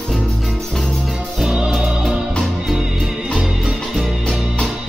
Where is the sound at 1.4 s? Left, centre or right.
Centre.